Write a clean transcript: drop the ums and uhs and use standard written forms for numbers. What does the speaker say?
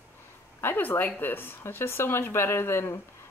I just like this. It's just so much better than